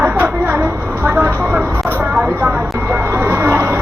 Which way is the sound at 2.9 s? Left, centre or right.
Right.